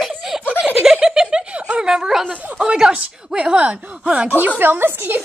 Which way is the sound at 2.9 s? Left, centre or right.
Right.